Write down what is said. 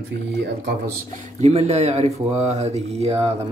في القفص. لمن لا يعرفها، هذه هي.